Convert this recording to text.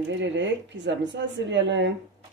Vererek pizzamızı hazırlayalım.